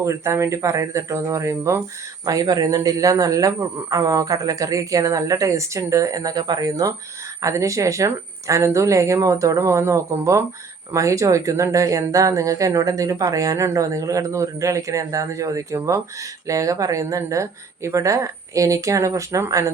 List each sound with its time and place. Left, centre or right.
0.0 s speech: right
2.2 s a man's voice: right